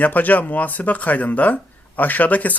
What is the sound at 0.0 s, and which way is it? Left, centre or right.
Speech, left.